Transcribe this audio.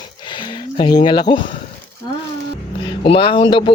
Hingal ako. Umaahon daw po.